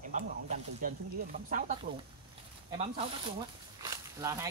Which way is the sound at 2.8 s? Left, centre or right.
Centre.